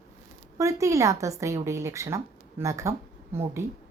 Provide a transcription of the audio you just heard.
വൃത്തിയില്ലാത്ത സ്ത്രീയുടെ ലക്ഷണം: നഖം, മുടി.